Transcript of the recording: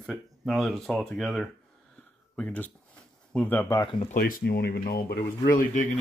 Now that it's all together, we can just move that back into place and you won't even know. But it was really digging.